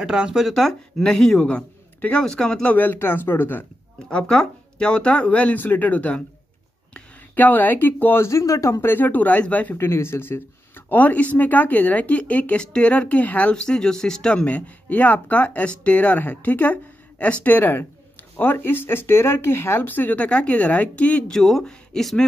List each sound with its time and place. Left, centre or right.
0.0 s speech: centre
0.5 s speech: centre
2.7 s speech: left
4.1 s speech: centre; by 8.3 s left
8.3 s speech: left
8.8 s speech: left
9.8 s speech: left
10.9 s speech: left
21.3 s speech: centre